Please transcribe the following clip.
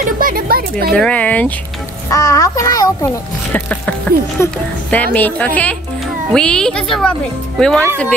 Build the ranch. How can I open it? Let me, okay? There's a rubber. We want to